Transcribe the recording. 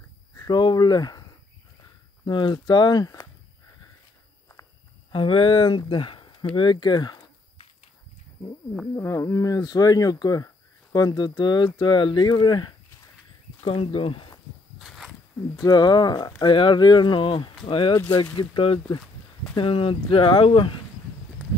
Robles no están. A ver, ve que mi sueño cuando todo esto era libre, cuando trabajo allá arriba no, allá está aquí todo esto, ya no trae agua.